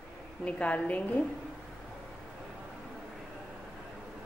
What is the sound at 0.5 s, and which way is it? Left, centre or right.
Speech, left.